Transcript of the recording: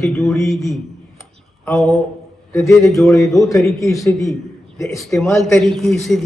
کې جوړیږي او د دې د جوړېدو طریقې څه دي، د استعمال طریقې څه دي.